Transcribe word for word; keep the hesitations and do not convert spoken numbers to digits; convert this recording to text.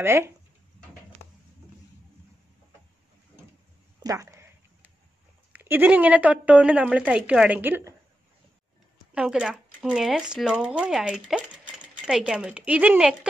ഇതാ ഇതിലിങ്ങനെ തൊട്ടുകൊണ്ട് നമ്മൾ തയ്ക്കുവാണെങ്കിൽ നമുക്കിതാ ഇങ്ങനെ സ്ലോ ആയിട്ട് തയ്ക്കാൻ പറ്റും. ഇത് നെക്ക്.